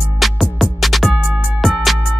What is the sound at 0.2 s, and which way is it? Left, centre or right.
Music, centre.